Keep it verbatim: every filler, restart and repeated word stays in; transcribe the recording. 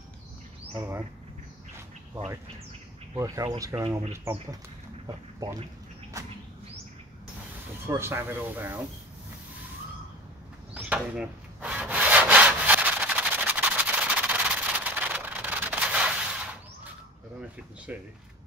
I don't know, like work out what's going on with this bumper, uh, bonnet. Before I sand it all down, I'm just gonna, I don't know if you can see,